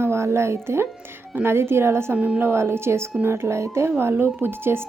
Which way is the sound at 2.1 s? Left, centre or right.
Right.